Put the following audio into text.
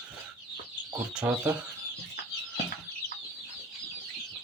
Курчата.